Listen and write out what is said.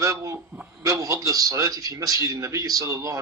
باب فضل الصلاة في مسجد النبي صلى الله.